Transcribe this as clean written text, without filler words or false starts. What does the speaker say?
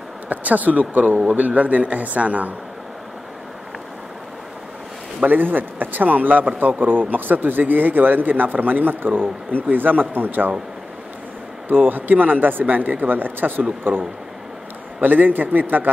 अच्छा सुलूक करो। वबिल वालिदैन एहसाना, वालिदैन से अच्छा मामला बर्ताव करो। मकसद तो ये है कि वालिदैन की नाफरमानी मत करो, इनको इज़ा मत पहुँचाओ। तो हकीमान अंदाज से बयान किया कि वालिदैन अच्छा सुलूक करो। वालिदैन के हक़ में इतना।